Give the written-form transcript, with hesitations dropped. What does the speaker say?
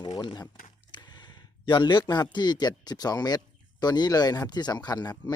โวลต์นะครับ หย่อนลึกนะครับที่ 72 เมตร ตัวนี้เลยนะครับที่สำคัญนะครับ